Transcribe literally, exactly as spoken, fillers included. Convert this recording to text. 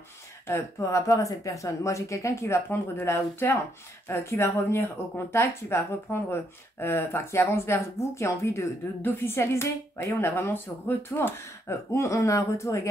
Euh, par rapport à cette personne. Moi, j'ai quelqu'un qui va prendre de la hauteur, euh, qui va revenir au contact, qui va reprendre, euh, enfin, qui avance vers vous, qui a envie de, de, d'officialiser. Vous voyez, on a vraiment ce retour, euh, où on a un retour également.